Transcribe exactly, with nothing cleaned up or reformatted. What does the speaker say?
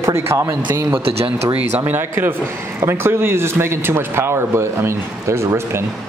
Pretty common theme with the Gen threes. I mean, I could have, I mean, clearly it's just making too much power, but I mean, there's a wrist pin.